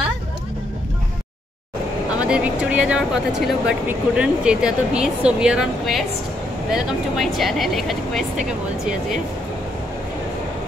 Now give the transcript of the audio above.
আমাদের ভিক্টোরিয়া যাওয়ার কথা ছিল, but we couldn't, যেহেতু এত ভিড়। So we are on Quest. Welcome to my channel. এখানে কোয়েস্ট থেকে বলছি আজকে।